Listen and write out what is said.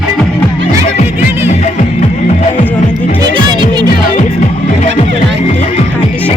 আর এই অন্যদিকে স্যারের ওয়াইফ, মানে আমাদের আন্টি, আন্টির।